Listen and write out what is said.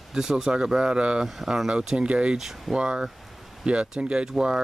This looks like about, I don't know, 10 gauge wire. Yeah, 10 gauge wire.